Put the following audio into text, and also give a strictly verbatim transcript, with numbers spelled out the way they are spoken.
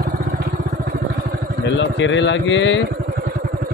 Belok kiri lagi.